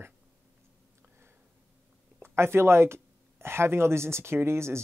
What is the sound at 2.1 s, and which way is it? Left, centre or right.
Speech, right.